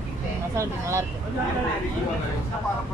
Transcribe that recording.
Masala tea நல்லா இருக்கு.